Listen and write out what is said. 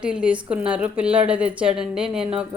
తీసుకున్నారు. పిల్లాడే తెచ్చాడండి. నేను.